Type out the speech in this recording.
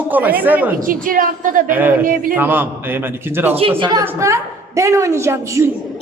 Kolay. Seven. Öğretmenim, ikinci roundda da ben oynayabilir miyim? Tamam Eymen, ikinci roundda İkinci sen de roundda ben oynayacağım Julie.